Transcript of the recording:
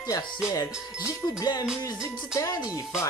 J'écoute de la musique du temps des fêtes.